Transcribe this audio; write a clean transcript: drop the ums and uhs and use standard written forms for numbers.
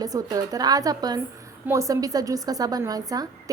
होतं. तर आज आपण मोसंबीचा ज्यूस कसा बनवायचा.